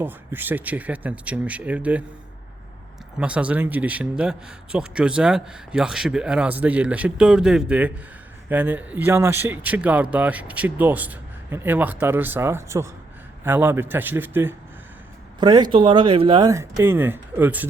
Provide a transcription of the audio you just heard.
Çox yüksək keyfiyyətlə tikilmiş evdir. Masazırın girişində çox gözəl, yaxşı bir ərazidə yerləşir. 4 evdir. Yəni yanaşı iki qardaş, iki dost, yəni ev axtarırsa, çox əla bir təklifdir. Proyekt olaraq evlər eyni ölçüdədir.